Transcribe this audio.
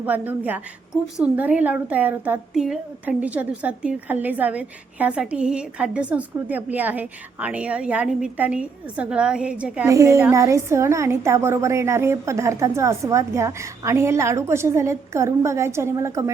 बांधून घ्या. खूप सुंदर हे लाडू तयार होतात. तीळ थंडीच्या दिवसात तीळ खाल्ले जावेत ह्यासाठी ही खाद्यसंस्कृती आपली आहे. आणि या निमित्ताने सगळं हे जे काय हे येणारे सण आणि त्याबरोबर येणारे पदार्थांचा आस्वाद घ्या. आणि हे लाडू कसे झालेत करून बघायचे आणि मला कमेंट.